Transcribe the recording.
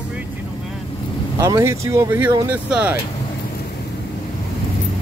Original, man. I'm gonna hit you over here on this side.